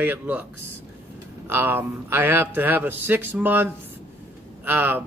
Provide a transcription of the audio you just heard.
It looks. I have to have a 6-month.